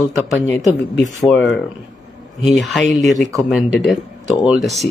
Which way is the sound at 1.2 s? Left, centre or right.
Centre.